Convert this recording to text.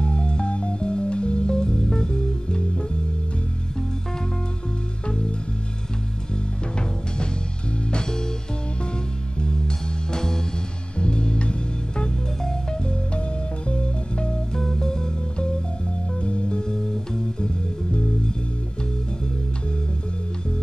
(no speech)